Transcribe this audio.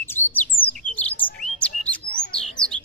(no speech)